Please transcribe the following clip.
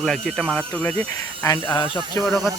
লাগছে, এটা মারাত্মক লাগছে। অ্যান্ড সবচেয়ে বড় কথা।